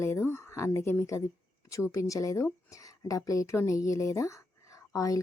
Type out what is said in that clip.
లేదు, అందుకే మీకు అది చూపించలేదు. అంటే ఆ ప్లేట్లో నెయ్యి లేదా ఆయిల్.